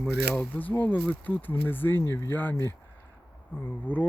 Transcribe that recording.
Меморіал дозволили тут, в низині, в ямі, в.